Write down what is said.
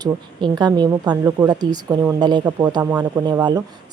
ఇంకా మేము పండ్లు కూడా తీసుకొని ఉండలేకపోతాము అనుకునే వాళ్ళు.